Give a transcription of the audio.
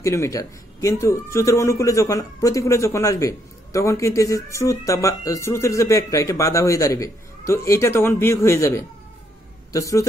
Kilometre. কিন্তু স্রোতের অনুকূলে যখন, প্রতিকূলে যখন আসবে তখন কিন্তু এই যে স্রোতটা বা স্রোতের যে বেগটা এটা বাধা হয়ে দাঁড়াবে, তো এটা তখন বিয়োগ হয়ে যাবে। তো স্রোতের